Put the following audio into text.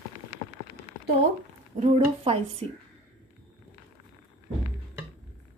तो रोडोफायसी.